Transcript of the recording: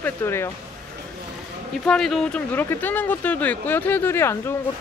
배뚜래요. 이파리도 좀 누렇게 뜨는 것들도 있고요. 테두리 안 좋은 것도.